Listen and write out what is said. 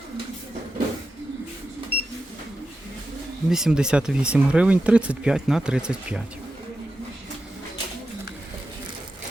88 гривень, 35 на 35.